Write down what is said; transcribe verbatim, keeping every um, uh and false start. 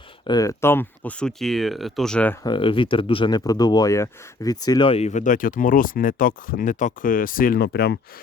Е, Там, по суті, теж е, вітер дуже не продуває від селя, і, видать, от мороз не так, не так е, сильно прям.